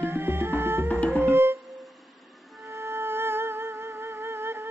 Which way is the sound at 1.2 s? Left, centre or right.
Right.